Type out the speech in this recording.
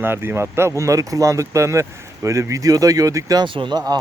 diyeyim hatta. Bunları kullandıklarını böyle videoda gördükten sonra.